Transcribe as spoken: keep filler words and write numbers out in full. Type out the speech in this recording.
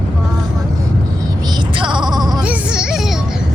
І вітав.